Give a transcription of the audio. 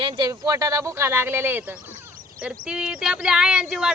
त्यांच्या बी पोटाला भुका लागलेल्या आहेत, तर ती ते आपल्या आयांची वाट.